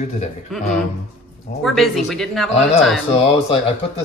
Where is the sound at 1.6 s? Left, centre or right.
Centre.